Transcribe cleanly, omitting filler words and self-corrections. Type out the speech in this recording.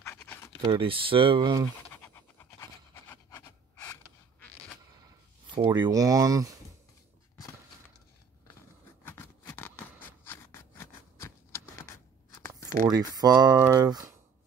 37, 41, 45.